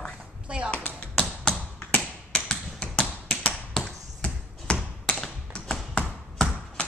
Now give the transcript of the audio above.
Play off of it.